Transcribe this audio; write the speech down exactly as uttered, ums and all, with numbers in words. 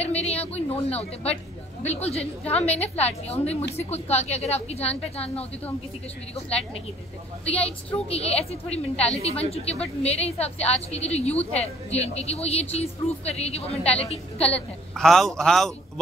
मेरे यहाँ कोई नोन ना होते, बट बिल्कुल जहाँ मैंने फ्लैट लिया, उन्होंने मुझसे खुद कहा कि अगर आपकी जान पहचान ना होती तो हम किसी कश्मीरी को फ्लैट नहीं देते। तो या it's true कि ये ऐसी थोड़ी मेंटालिटी बन चुकी है, बट मेरे हिसाब से आजकल की जो यूथ है जे एंड के की, वो ये चीज़ प्रूव कर रही है कि वो मेंटालिटी गलत है। How how.